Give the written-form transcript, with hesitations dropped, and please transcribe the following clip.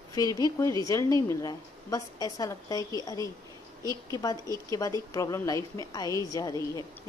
फिर भी कोई रिजल्ट नहीं मिल रहा है। बस ऐसा लगता है कि अरे एक के बाद एक के बाद एक प्रॉब्लम लाइफ में आई जा रही है।